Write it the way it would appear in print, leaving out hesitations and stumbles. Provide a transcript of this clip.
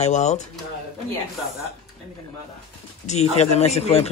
World? No. Let me think about that. Let me think about that. Do you think I'm the most important